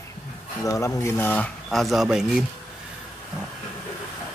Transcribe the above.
R5000, R7000. Đó.